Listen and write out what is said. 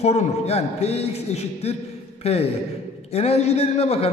Korunur. Yani Px eşittir Py. Enerjilerine bakalım.